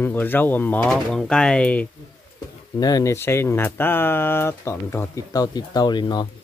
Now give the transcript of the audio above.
Ua zaub ua mov ua nqaij na, nej saib nag tab tom nrog tib taub tib taub li no.